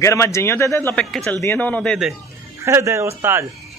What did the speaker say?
गिर मत जाइयो, दे दे लपक के चल दिए दोनों, दे दे दे उस्ताद।